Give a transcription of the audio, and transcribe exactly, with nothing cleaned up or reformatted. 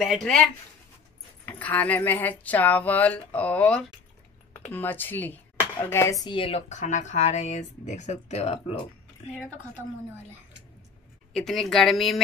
बैठ रहे हैं। खाने में है चावल और मछली। और गैस ये लोग खाना खा रहे हैं, देख सकते हो आप लोग। मेरा तो खत्म होने वाला है। इतनी गर्मी में।